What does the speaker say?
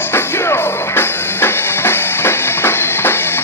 You.